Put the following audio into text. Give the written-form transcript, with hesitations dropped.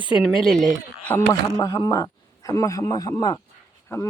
സിനിമയിലില്ലേ, ഹമ്മ ഹമ്മ ഹമ്മ ഹമ്മ ഹമ്മ ഹമ്മ ഹമ്മ.